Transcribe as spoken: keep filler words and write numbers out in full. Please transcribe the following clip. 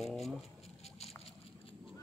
ม